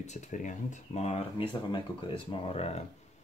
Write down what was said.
Sit vir die hand, maar meeste van my koeke is maar.